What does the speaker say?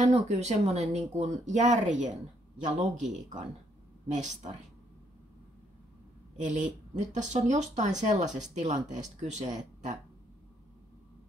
Hän on kyllä semmoinen niin kuin järjen ja logiikan mestari. Eli nyt tässä on jostain sellaisesta tilanteesta kyse, että